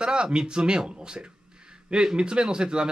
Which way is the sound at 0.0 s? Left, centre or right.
Right.